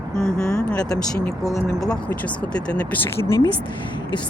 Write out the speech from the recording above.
Угу. Я там ще ніколи не була, хочу сходити на пішохідний міст і.